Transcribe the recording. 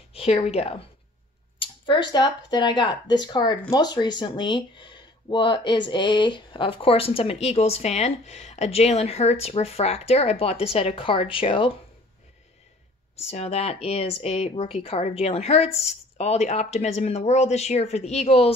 Here we go. First up that I got this card most recently what is a, of course, since I'm an Eagles fan, a Jalen Hurts refractor. I bought this at a card show. So that is a rookie card of Jalen Hurts. All the optimism in the world this year for the Eagles.